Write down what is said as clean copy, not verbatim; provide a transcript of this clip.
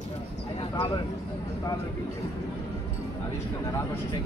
A veš, ko ne rabiš.